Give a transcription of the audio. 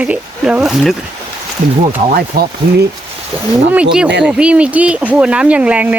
พี่เราก็ ลึกเป็นห่วงเขาไอ้เพราะพรุ่งนี้ โอ้โหเมื่อกี้โอ้โหพี่เมื่อกี้โหน้ำอย่างแรงเลย